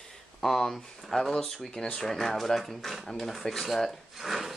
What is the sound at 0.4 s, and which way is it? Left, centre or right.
Speech, centre.